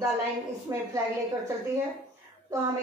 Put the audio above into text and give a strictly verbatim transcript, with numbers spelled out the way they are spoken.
Line इसमें flag लेकर चलती है। तो हमें।